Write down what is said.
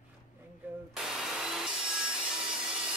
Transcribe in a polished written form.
And go.